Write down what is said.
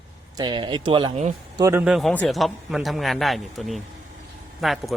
แต่ไอตัวหลังตัวเดิมๆของเสี่ยท็อปมันทำงานได้นี่ตัวนี้ ได้ปก